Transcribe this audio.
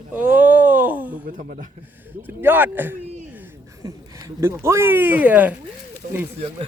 โอ้ ดูไม่ธรรมดา สุดยอด ดึกอุ้ย นี่เสียงเลย